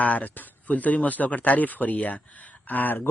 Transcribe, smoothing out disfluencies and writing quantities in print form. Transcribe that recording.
আর ফুলতলি মসলকর তারিফ করিয়া আর।